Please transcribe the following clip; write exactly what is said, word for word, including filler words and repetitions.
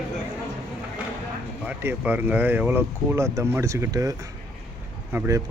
பாட்டியை பாருங்கள், எவ்வளோ கூலாக தம் அடிச்சுக்கிட்டு அப்படியே.